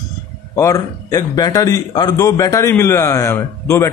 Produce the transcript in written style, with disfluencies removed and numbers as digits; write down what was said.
और एक बैटरी और दो बैटरी मिल रहा है हमें, दो बैटरी।